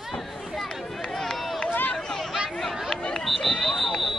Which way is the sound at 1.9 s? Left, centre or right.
Centre.